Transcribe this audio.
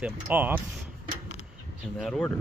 Them off in that order.